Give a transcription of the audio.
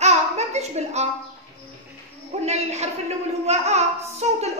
ما بديتش بال A، قلنا الحرف الأول هو A، الصوت.